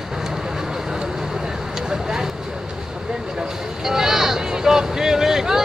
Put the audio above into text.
Stop killing!